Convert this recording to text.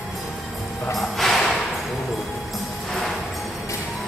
A'a.